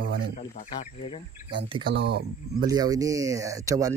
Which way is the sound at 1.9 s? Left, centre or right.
Right.